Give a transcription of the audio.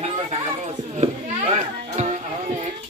సంకల్పం వస్తుంది.